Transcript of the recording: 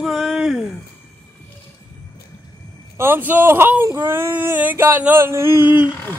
Hungry. I'm so hungry, ain't got nothing to eat.